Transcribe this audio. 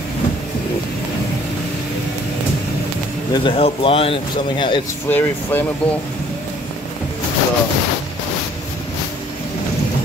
There's a helpline if something happens. It's very flammable. So.